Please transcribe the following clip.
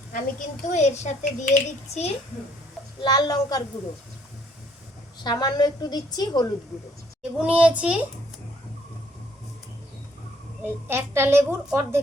আমি কিন্তু এর সাথে দিয়ে দিচ্ছি লাল লঙ্কার গুঁড়ো, সামান্য একটু দিচ্ছি হলুদ গুঁড়ো। লেবু নিয়েছি, এই একটা লেবুর অর্ধেক।